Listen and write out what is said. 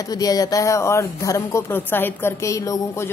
महत्व दिया जाता है और धर्म को प्रोत्साहित करके ही लोगों को।